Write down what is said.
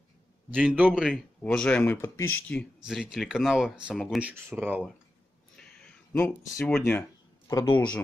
День добрый, уважаемые подписчики, зрители канала Самогонщик с Урала. Ну, сегодня продолжим.